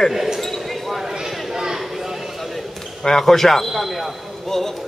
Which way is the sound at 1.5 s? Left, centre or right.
Centre.